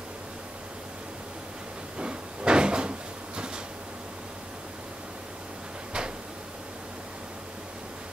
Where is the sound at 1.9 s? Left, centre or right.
Right.